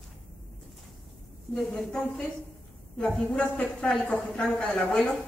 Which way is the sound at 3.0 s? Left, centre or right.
Centre.